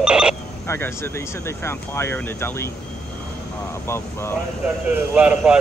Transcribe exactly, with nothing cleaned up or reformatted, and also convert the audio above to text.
All right, guys, so they said they found fire in the deli uh, above uh, Ladder five.